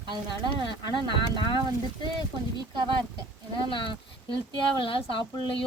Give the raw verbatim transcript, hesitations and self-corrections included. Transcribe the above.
அதனால ஆனால் நான் நான் வந்துட்டு கொஞ்சம் வீக்காக தான் இருக்கேன். ஏன்னா நான் ஹெல்த்தியாக இவ்வளோ நாள் சாப்பிட்லையோ.